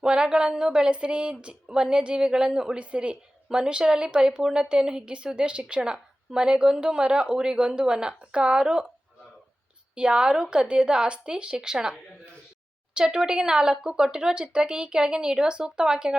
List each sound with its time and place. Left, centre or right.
0.0 s speech: centre
9.9 s speech: centre